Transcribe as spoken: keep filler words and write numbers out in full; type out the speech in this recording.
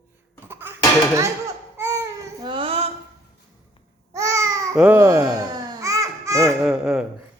아이고. 어. 어, 어, 어, 어.